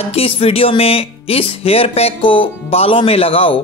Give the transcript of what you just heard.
आज की इस वीडियो में इस हेयर पैक को बालों में लगाओ।